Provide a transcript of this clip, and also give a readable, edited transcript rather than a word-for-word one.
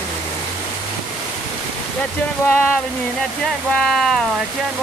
Naetv jienv mbuo, mbuo nyei naetv jienv mbuo, naetv jienv mbuo.